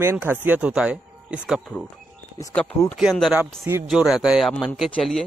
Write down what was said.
Main खासियत होता है इसका फ्रूट। इसका फ्रूट के अंदर आप सीड जो रहता है, आप मन के चलिए।